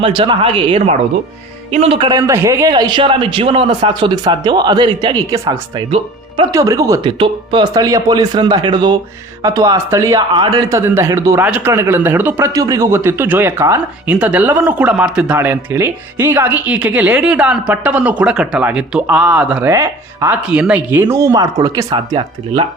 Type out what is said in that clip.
ಜನ ಹಾಗೆ ಏನು ಮಾಡೋದು? ಇನ್ನೊಂದು ಕಡೆಯಿಂದ ಹೇಗೆ ಐಷಾರಾಮಿ ಜೀವನವನ್ನು ಸಾಗಿಸೋದಕ್ಕೆ ಸಾಧ್ಯವೋ ಅದೇ ರೀತಿಯಾಗಿ ಈಕೆ ಸಾಗಿಸ್ತಾ ಇದ್ಲು. ಪ್ರತಿಯೊಬ್ಬರಿಗೂ ಗೊತ್ತಿತ್ತು. ಸ್ಥಳೀಯ ಪೊಲೀಸರಿಂದ ಹಿಡಿದು ಅಥವಾ ಸ್ಥಳೀಯ ಆಡಳಿತದಿಂದ ಹಿಡಿದು ರಾಜಕಾರಣಿಗಳಿಂದ ಹಿಡಿದು ಪ್ರತಿಯೊಬ್ಬರಿಗೂ ಗೊತ್ತಿತ್ತು ಜೋಯಾ ಖಾನ್ ಇಂಥದ್ದೆಲ್ಲವನ್ನೂ ಕೂಡ ಮಾಡ್ತಿದ್ದಾಳೆ ಅಂತ ಹೇಳಿ. ಹೀಗಾಗಿ ಈಕೆಗೆ ಲೇಡಿ ಡಾನ್ ಪಟ್ಟವನ್ನು ಕೂಡ ಕಟ್ಟಲಾಗಿತ್ತು. ಆದರೆ ಆಕೆಯನ್ನ ಏನೂ ಮಾಡ್ಕೊಳ್ಳೋಕೆ ಸಾಧ್ಯ ಆಗ್ತಿರ್ಲಿಲ್ಲ.